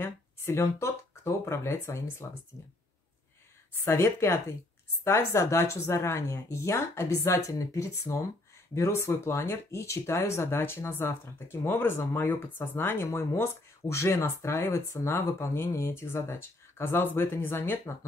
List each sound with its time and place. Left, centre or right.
0.0 s speech: left
2.5 s speech: left
3.8 s speech: left